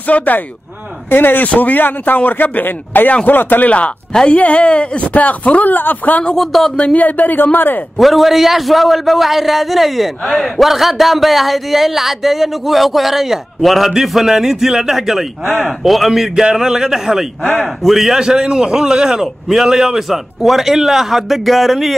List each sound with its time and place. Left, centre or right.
0.1 s speech: left
4.3 s speech: left
6.3 s a man's voice: centre
6.8 s speech: left
8.0 s a man's voice: centre